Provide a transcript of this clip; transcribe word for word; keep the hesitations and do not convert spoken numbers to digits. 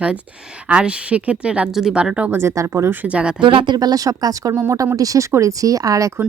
হয়। আর সেক্ষেত্রে রাত যদি বারোটাও বাজে তারপরেও সে জায়গা থাকে। তো রাতের বেলা সব কাজকর্ম মোটামুটি শেষ করেছি, আর এখন।